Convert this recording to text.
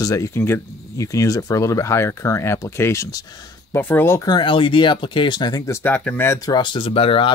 Is that you can use it for a little bit higher current applications. But for a low current LED application, I think this Dr. Madthrust is a better